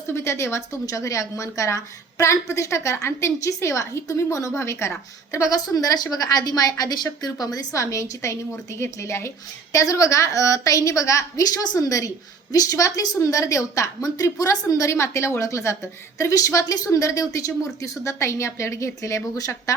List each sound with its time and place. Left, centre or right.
0.1 s speech: left
5.6 s a woman's voice: left